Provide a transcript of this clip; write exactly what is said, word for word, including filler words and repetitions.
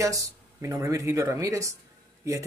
Mi nombre es Virgilio Ramírez y este